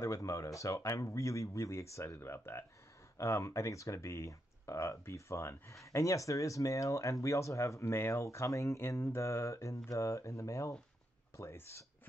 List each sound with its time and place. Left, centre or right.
0.0 s speech: left
11.5 s speech: left